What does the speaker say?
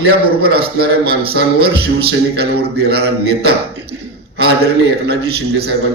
आपल्या बरोबर असणाऱ्या माणसांवर, शिवसैनिकांवर देणारा नेता हा आदरणीय एकनाथजी शिंदे साहेबांच्या.